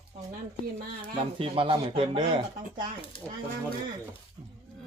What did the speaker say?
ต้องนำทีมมา นำทีมมาล่ำให้เพิ่นเด้อ ก็ต้องจ้างนางรำมา